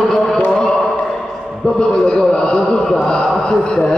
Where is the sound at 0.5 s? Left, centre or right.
Centre.